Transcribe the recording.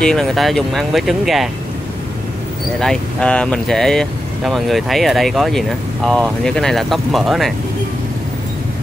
Chiên là người ta dùng ăn với trứng gà. Đây mình sẽ cho mọi người thấy ở đây có gì nữa. Ồ, hình như cái này là tóp mỡ nè.